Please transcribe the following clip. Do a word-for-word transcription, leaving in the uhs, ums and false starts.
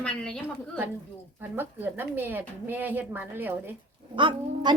มันเลยยังมาเกิดอยู่ พันมาเกิดน้ำแม่พี่แม่เฮ็ดหมันแล้วเด้ อ๋ออัน